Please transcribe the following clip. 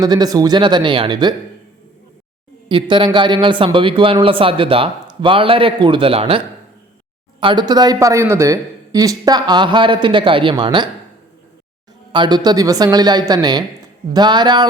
എന്നതിൻ്റെ സൂചന തന്നെയാണിത്. ഇത്തരം കാര്യങ്ങൾ സംഭവിക്കുവാനുള്ള സാധ്യത വളരെ കൂടുതലാണ്. അടുത്തതായി പറയുന്നത് ഇഷ്ട ആഹാരത്തിൻ്റെ കാര്യമാണ്. അടുത്ത ദിവസങ്ങളിലായി തന്നെ ധാരാളം.